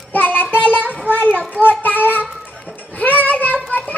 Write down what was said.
त्याला त्याला फल पोटाला.